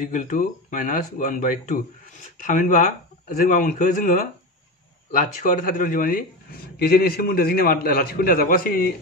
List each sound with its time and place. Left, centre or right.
0.1 s speech: left